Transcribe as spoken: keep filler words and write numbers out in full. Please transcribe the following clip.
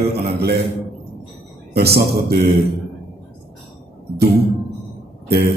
En anglais, un centre de doux et.